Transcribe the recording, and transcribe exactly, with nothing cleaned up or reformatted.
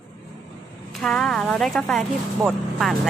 ค่ะ เราได้กาแฟที่บดปั่น